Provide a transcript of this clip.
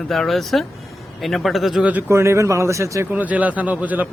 দেওয়া রয়েছে, এই নাম্বারটাতে যোগাযোগ করে নেবেন। বাংলাদেশের যে কোনো জেলা, থানা, উপজেলা।